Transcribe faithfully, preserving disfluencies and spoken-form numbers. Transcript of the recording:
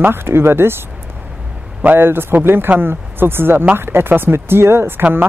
Macht über dich, weil das Problem kann sozusagen, macht etwas mit dir, es kann